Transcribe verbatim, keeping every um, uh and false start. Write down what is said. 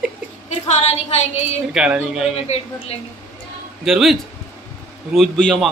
फिर खाना नहीं खाएंगे ये, खाना नहीं खाएंगे। पेट भर लेंगे। गर्वित रोज भैया।